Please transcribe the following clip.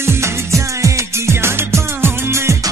मिल जाएगी यार बाहों में।